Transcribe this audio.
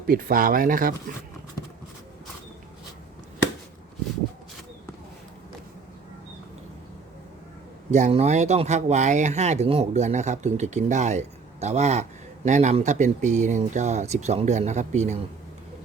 ปิดฝาไว้นะครับ อย่างน้อยต้องพักไว้ 5-6 เดือนนะครับ ถึงจะกินได้ แต่ว่าแนะนำถ้าเป็นปีหนึ่งก็ 12 เดือนนะครับ ปีหนึ่ง